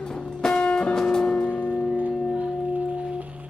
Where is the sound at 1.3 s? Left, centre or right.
Left.